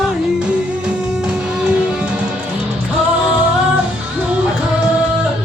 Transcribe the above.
Nunca.